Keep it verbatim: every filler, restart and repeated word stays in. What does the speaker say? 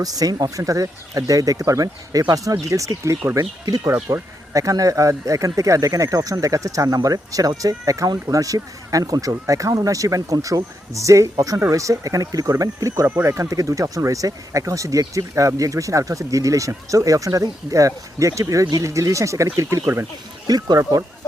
Same অপশনটাতে দেখতে পারবেন। এই পার্সোনাল ডিটেলসকে ক্লিক করবেন। ক্লিক করার পর এখানে আহ, এখান থেকে দেখেন একটা অপশন দেখাচ্ছে চার নম্বরে, সেটা হচ্ছে account ownership and control. Account ownership and control যে অপশনটা রয়েছে, এখানে ক্লিক করবেন। ক্লিক করার পর এখান থেকে দুটি অপশন রয়েছে, একটা হচ্ছে ডিঅ্যাক্টিভ ডিঅ্যাক্টিভেশন আর একটা হচ্ছে ডিলিশন। সো এই অপশনটাতে ডিঅ্যাক্টিভ ডিলিশন, সেখানে ক্লিক ক্লিক করবেন। ক্লিক করার পর।